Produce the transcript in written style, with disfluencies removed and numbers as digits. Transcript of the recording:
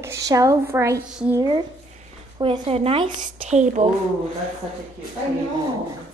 Shelf right here with a nice table. Ooh, that's such a cute table.